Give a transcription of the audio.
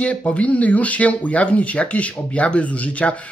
Powinny już się ujawnić jakieś objawy zużycia.